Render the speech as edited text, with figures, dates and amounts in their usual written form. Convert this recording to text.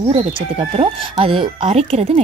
ஊற வச்சதுக்கப்புறம் அது அரைக்கிறது நான்.